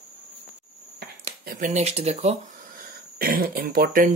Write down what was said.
ଏବେ ନେକ୍ସଟ ଦେଖ, ଇମ୍ପୋର୍ଟାଣ୍ଟ।